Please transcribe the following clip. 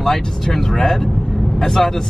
Light just turns red, and so I had to